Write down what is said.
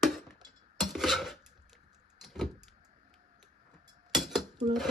Bunlar.